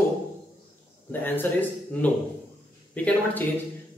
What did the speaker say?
The answer is no. We cannot change.